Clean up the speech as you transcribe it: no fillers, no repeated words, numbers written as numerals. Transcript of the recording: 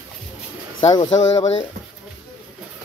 Salgo de la pared.